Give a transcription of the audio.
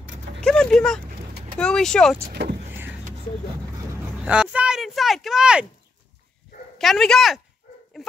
Come on, Bima. Who are we short? Inside, inside, come on. Can we go?